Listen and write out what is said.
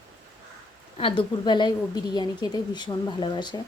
আর দুপুরবেলায় ও বিরিয়ানি খেতে ভীষণ ভালোবাসে।